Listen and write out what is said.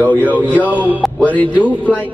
Yo, yo, yo, what it do, flight?